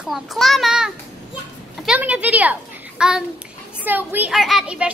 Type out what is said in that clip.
Kalama! I'm filming a video. So we are at a restaurant.